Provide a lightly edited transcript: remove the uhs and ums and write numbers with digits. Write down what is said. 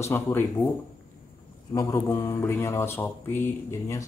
150.000. Cuma berhubung belinya lewat Shopee jadinya.